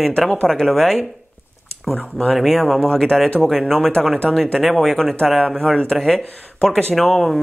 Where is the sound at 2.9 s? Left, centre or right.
Centre.